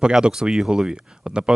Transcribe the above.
Порядок в своїй голові. От, напевно,